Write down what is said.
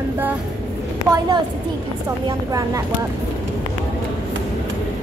But I know it's the deepest on the underground network.